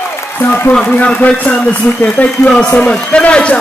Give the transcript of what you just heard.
South Point, we had a great time this weekend. Thank you all so much. Good night, y'all.